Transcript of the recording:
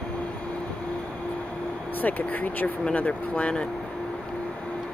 It's like a creature from another planet.